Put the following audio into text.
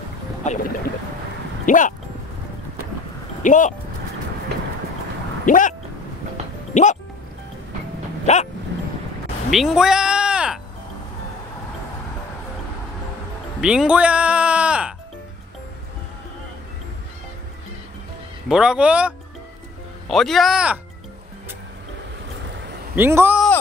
민고야! 민고! 민고야! 민고! 야! 민고야! 민고야! 뭐라고? 어디야? 민고!